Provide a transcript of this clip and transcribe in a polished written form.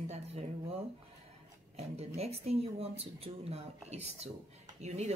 That very well. And the next thing you want to do now is to, you need a